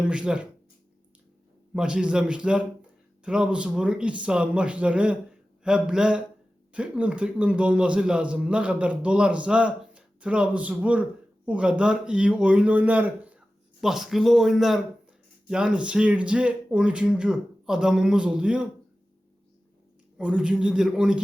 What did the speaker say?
Gelmişler. Maçı izlemişler. Trabzonspor'un iç saha maçları heple tıklım tıklım dolması lazım. Ne kadar dolarsa Trabzonspor o kadar iyi oyun oynar, baskılı oynar. Yani seyirci 13. adamımız oluyor. 13. değil, 12.